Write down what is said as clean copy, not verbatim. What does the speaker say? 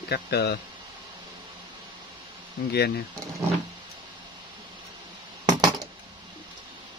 Cắt gen nha.